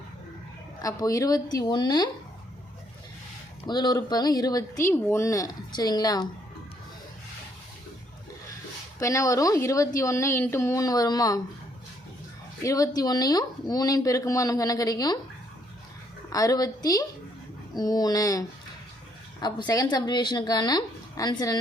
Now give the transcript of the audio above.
அப்போது 21 முதல் உறுப்பு பாருங்க, 21. சரிங்களா? இப்போ என்ன வரும்? 21 இன்ட்டு 3 வருமா? 21ஐயும் மூணையும் பெருக்கும்போது நமக்கு என்ன கிடைக்கும்? 63. அப்போ செகண்ட் சப்டிவிஷனுக்கான ஆன்சர் என்ன?